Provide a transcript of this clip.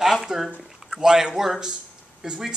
After why it works is we